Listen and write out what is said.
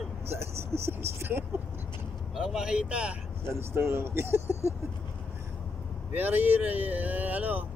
Sandstorm. Walang makita. Sandstorm na makita. We are here, ano,